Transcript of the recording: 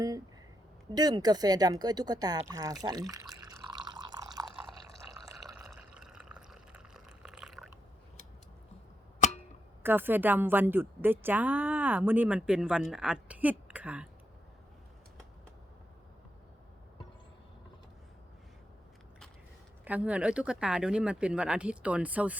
ดื่มกาแฟดำกับเอื้อยตุ๊กตาพาฝัน กาแฟดำวันหยุดเด้อจ้า มื้อนี้มันเป็นวันอาทิตย์ค่ะ ทางเฮือนเอื้อยตุ๊กตาเดี๋ยวนี้มันเป็นวันอาทิตย์ตอนเ